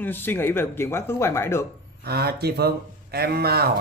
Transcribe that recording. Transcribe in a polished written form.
suy nghĩ về chuyện quá khứ hoài mãi được. À, chị Phương, em hỏi.